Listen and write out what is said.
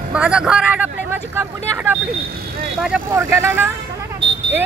माझं घर हडपले, माझी कंपनी हडपली, माझ्या पोरग्याला ना.